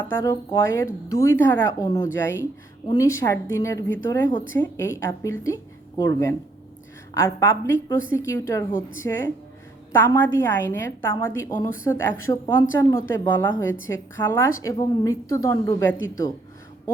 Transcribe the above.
17 কয়ের 2 ধারা অনুযায়ী উনি 60 দিনের ভিতরে হচ্ছে এই আপিলটি করবেন। আর পাবলিক প্রসিকিউটর হচ্ছে তামাদি আইনের তামাদি অনুচ্ছেদ 155-তে বলা হয়েছে খালাস এবং মৃত্যুদণ্ড ব্যতীত।